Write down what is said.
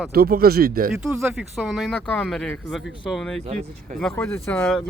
То покажіть де. І тут зафіксовано, і на камері зафіксовано, які Зараз зачекайте. знаходяться.